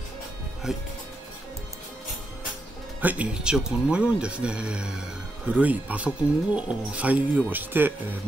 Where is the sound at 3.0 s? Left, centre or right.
Right.